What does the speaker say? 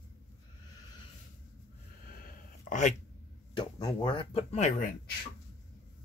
I don't know where I put my wrench.